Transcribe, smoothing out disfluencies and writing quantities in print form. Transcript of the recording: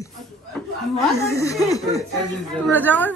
তোমরা জামাই।